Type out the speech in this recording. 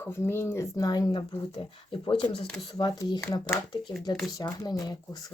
Вмінь, знань набути, і потім застосувати їх на практиці для досягнення якогось.